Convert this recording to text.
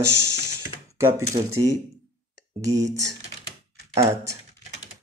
Capital T git add.